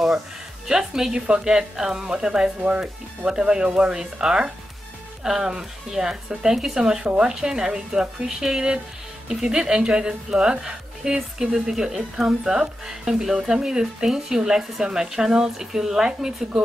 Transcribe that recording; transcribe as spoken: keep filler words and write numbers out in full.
Or just made you forget um, whatever is worry, whatever your worries are. Um, yeah, so thank you so much for watching. I really do appreciate it. If you did enjoy this vlog, please give this video a thumbs up. And below, tell me the things you would like to see on my channels. If you'd like me to go